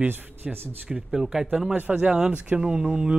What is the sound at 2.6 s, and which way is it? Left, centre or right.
Speech, centre.